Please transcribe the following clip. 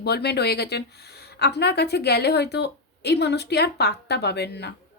Involvement হয়ে গেছেন, আপনার কাছে গেলে হয়তো এই মানুষটি আর পাত্তা পাবেন না।